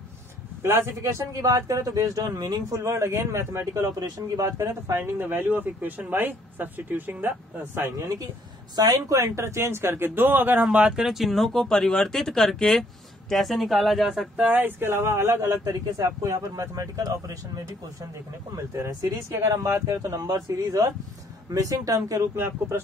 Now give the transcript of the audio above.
Classification की बात करें तो based on meaningful word, again mathematical operation की बात करें तो finding the value of equation by substituting the sign, यानी कि साइन को इंटरचेंज करके, दो अगर हम बात करें चिन्हों को परिवर्तित करके कैसे निकाला जा सकता है। इसके अलावा अलग अलग तरीके से आपको यहाँ पर मैथमेटिकल ऑपरेशन में भी क्वेश्चन देखने को मिलते रहे। सीरीज की अगर हम बात करें तो नंबर सीरीज और मिसिंग टर्म के रूप में आपको प्रश्न।